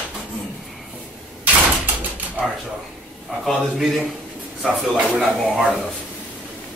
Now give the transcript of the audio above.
All right, y'all. I called this meeting because I feel like we're not going hard enough.